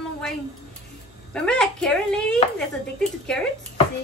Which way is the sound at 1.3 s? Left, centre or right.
Centre.